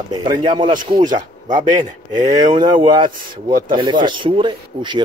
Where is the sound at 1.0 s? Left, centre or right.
Right.